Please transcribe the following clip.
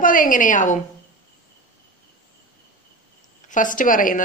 അപ്പൊ അതെങ്ങനെയാവും? ഫസ്റ്റ് പറയുന്നത്.